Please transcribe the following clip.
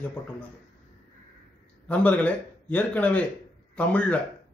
செய்யப்பட்டுள்ளது. நண்பர்களே, ஏற்கனவே தமிழில்